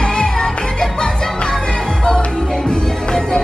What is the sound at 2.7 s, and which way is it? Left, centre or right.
Music, left.